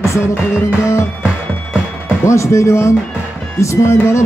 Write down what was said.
Müsabakalarında baş pehlivan İsmail Balaban.